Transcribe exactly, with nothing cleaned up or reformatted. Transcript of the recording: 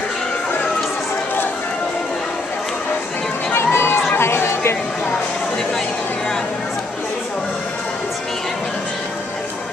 Hi. Good. It's me every.